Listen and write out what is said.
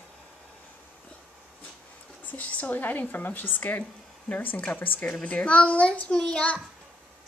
See, she's totally hiding from him. She's scared. Nursing cub are scared of a deer. Mom, lift me up.